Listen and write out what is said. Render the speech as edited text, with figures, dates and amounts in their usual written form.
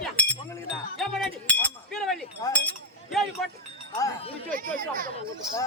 உங்களுக்கு தான். ஏன் பொண்டாட்டி? வீரவள்ளி. ஏழு கோட்டை.